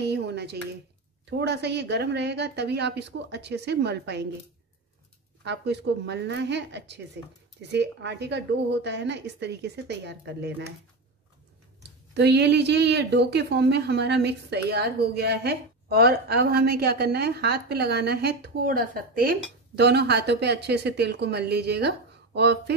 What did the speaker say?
नहीं होना चाहिए, थोड़ा सा ये गर्म रहेगा तभी आप इसको अच्छे से मल पाएंगे। आपको इसको मलना है अच्छे से, जैसे आटे का डो होता है ना, इस तरीके से तैयार कर लेना है। तो ये लीजिए, ये डो के फॉर्म में हमारा मिक्स तैयार हो गया है। और अब हमें क्या करना है, हाथ पे लगाना है थोड़ा सा तेल। दोनों हाथों पे अच्छे से तेल को मल लीजिएगा और फिर।